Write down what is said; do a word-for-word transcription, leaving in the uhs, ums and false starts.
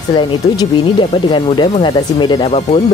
Selain itu, Jeep ini dapat dengan mudah mengatasi medan apapun.